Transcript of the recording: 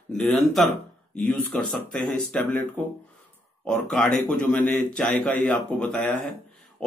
निरंतर यूज कर सकते हैं इस टैबलेट को और काढ़े को जो मैंने चाय का ये आपको बताया है।